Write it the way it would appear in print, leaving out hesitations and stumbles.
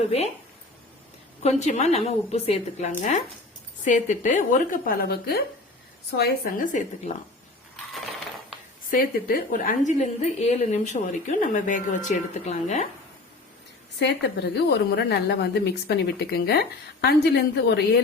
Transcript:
கொஞ்சமா நம்ம உப்பு சேர்த்துக்கலாங்க. சேர்த்துட்டு ஒரு கப் அளவுக்கு சோயா சங்கு சேர்த்துக்கலாம். சேர்த்துட்டு ஒரு 5லேருந்து 7 நிமிஷம் வரைக்கும் நம்ம வேக வச்சு எடுத்துக்கலாங்க. சேர்த்த பிறகு ஒரு முறை நல்லா வந்து மிக்ஸ் பண்ணி விட்டுக்குங்க. 5லேருந்து ஒரு 7